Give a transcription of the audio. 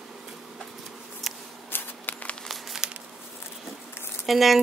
And then